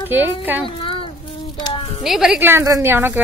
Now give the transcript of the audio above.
கேக்கா நீ பறிக்கலான் இருந்தியா? உனக்கு.